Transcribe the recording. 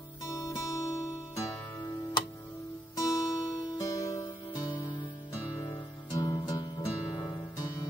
(no speech)